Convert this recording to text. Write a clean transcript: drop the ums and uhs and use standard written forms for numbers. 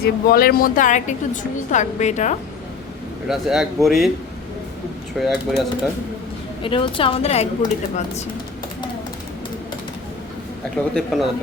যে বলের মধ্যে আরেকটা একটু ঝুল থাকবে এটা। এটা আছে 1 ভরি 6, 1 ভরি আছে এটা। এটা হচ্ছে আমাদের 1 ভরিতে পাচ্ছি। 1,53,000।